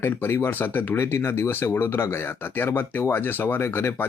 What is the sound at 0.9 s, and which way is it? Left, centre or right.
Speech, left.